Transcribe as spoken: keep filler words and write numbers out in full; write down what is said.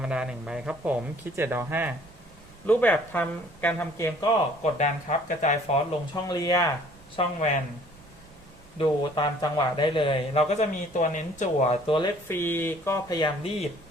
รมดาหนึ่งใบครับผมคิดเจ็ดดอห้า รูปแบบทำการทำเกมก็กดดันครับ กระจาย force ลงช่อง rear ช่อง van ดูตามจังหวะได้เลย เราก็จะมีตัวเน้นจั่ว ตัวเลขฟรีก็พยายามรีด